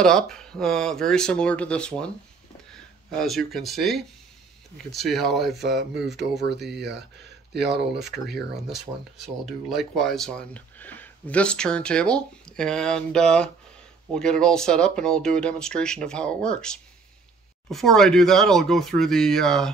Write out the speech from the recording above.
Up, very similar to this one, as you can see. You can see how I've moved over the Autolifter here on this one. So I'll do likewise on this turntable, and we'll get it all set up and I'll do a demonstration of how it works. Before I do that, I'll go through the